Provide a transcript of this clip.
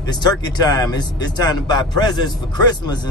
It's turkey time. It's time to buy presents for Christmas.